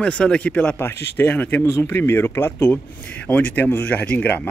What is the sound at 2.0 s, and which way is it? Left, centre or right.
Speech, left.